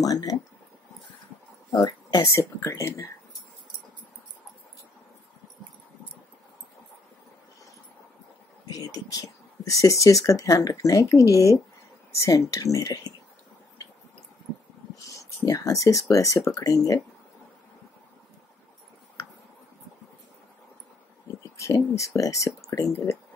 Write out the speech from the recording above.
घुमाना है और ऐसे पकड़ लेना है। ये देखिए, बस इस चीज़ का ध्यान रखना है कि ये सेंटर में रहे। यहाँ से इसको ऐसे पकड़ेंगे, ये देखिए, इसको ऐसे पकड़ेंगे।